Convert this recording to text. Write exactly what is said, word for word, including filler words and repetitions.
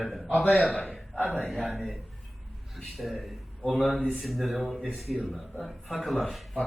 Aday adayı. Aday yani işte onların isimleri o eski yıllarda Fakılar.